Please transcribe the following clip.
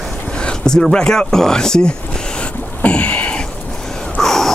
Let's get her back out. Oh, see?